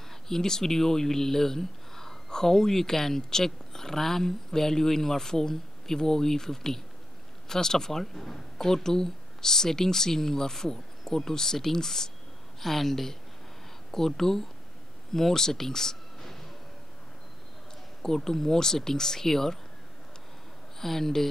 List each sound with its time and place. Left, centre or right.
0.1 s speech: centre
12.5 s speech: centre
18.0 s speech: centre
20.8 s speech: centre